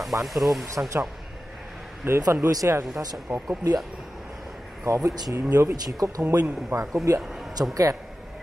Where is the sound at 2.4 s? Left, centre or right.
Right.